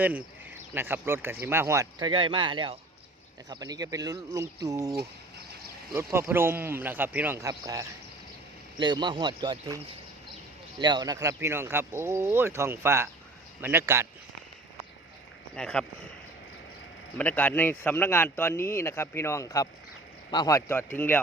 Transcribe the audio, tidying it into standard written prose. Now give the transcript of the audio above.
ญนะครับ รถกสิมาฮอดทยอยมาแล้ว นะครับ อันนี้ก็เป็นรถลุงตู่ รถพ่อพนมนะครับ พี่น้องครับก็ เริ่มมาฮอดจอดถึง แล้วนะครับ พี่น้องครับ โอ้ยท้องฟ้าบรรยากาศ นะครับ บรรยากาศในสำนักงานตอนนี้นะครับ พี่น้องครับ มาฮอดจอดถึงแล้ว